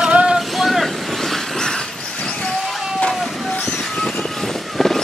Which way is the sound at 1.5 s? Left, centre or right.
Centre.